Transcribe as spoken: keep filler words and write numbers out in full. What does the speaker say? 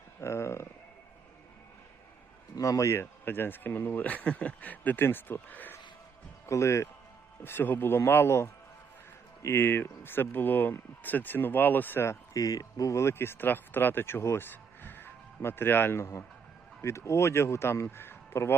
Е, на моє радянське минуле дитинство, коли всього було мало, і все було, все цінувалося, і був великий страх втрати чогось матеріального. Від одягу, там порвав.